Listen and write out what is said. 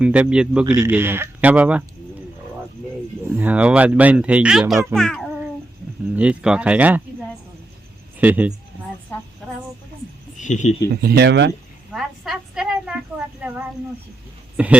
તબિયત બગડી ગઈ છે ક્યાં બાપા? હા, અવાજ બંધ થઈ ગયા બાપુ. હિંચકો ખાય કા? વાળ સાફ કરાવવો પડે ને. હે બા? વાળ સાફ કરાવી નાખો એટલે વાળ નો શીખે.